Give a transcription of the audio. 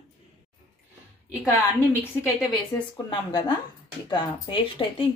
ఇక అన్ని మిక్సీకి అయితే వేసేసుకున్నాం కదా, ఇక పేస్ట్ అయితే.